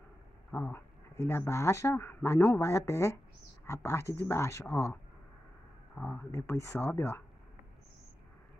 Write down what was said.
Ó, ele abaixa, mas não vai até a parte de baixo, ó. Ó, depois sobe, ó.